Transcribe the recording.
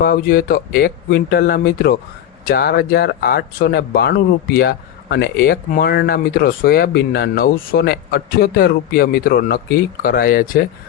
ભાવ જોઈએ તો એક ક્વિન્ટલના મિત્રો 4892 રૂપિયા અને એક મણના મિત્રો સોયાબીનના 978 રૂપિયા મિત્રો નક્કી કરાયા છે.